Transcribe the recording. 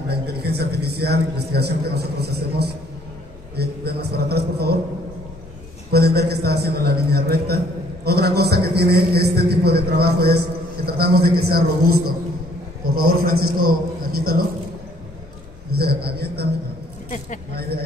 La inteligencia artificial, investigación que nosotros hacemos. Ve más para atrás, por favor. Pueden ver que está haciendo la línea recta. Otra cosa que tiene este tipo de trabajo es que tratamos de que sea robusto. Por favor, Francisco, agítalo. Dice, aviéntame.